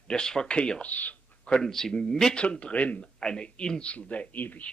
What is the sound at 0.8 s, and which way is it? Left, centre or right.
Speech, left.